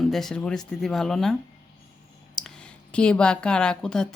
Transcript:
দেশের পরিস্থিতি ভালো না। কে বা কারা কোথা।